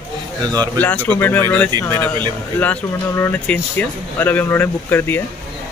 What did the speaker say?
Last moment में हम लोगों ने 3 महीने पहले। लास्ट मोमेंट में हम लोगों ने चेंज किया और अभी हम लोगों ने बुक कर दिया है।